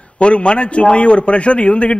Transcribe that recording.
ஒரு மனச்சுமை, ஒரு பிரஷர் இருந்துகிட்டே.